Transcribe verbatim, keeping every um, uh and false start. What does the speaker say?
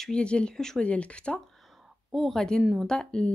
شوية ديال الحشوه ديال الكفتة، وغادي نوضع.